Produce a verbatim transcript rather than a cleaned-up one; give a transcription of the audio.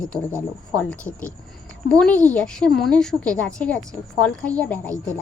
ভেতর গেল ফল খেতে। বনে গিয়া সে মনের সুখে গাছে গাছে ফল খাইয়া বেড়াইতে।